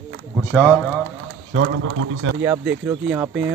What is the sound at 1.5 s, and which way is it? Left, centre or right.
Speech, right.